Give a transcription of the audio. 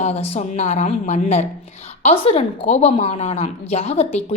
சொன்னாராம் மன்னர். அசுரன் கோபமானானாம். யாகத்தை.